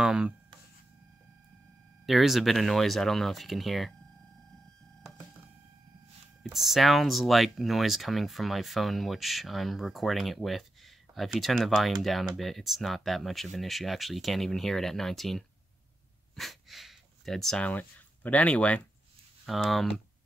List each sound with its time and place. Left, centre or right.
0.0 s a sound: centre
2.0 s speech: centre
6.4 s speech: centre
16.3 s a sound: centre
17.6 s speech: left
19.4 s speech: centre